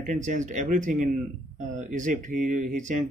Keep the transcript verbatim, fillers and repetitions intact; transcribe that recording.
Changed everything in uh, Egypt. He he changed.